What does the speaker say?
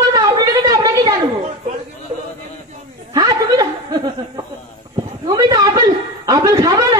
আপনি রেখেছে, আপনাকে জানবো। হ্যাঁ, তুমি তো আপেল খাবে না।